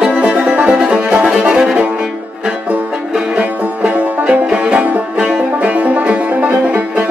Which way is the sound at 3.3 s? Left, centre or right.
Right.